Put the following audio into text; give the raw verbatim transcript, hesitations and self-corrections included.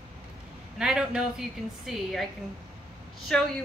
And I don't know if you can see, I can show you.